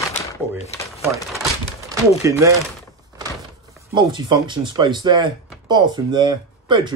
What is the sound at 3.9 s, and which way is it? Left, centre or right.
Speech, centre.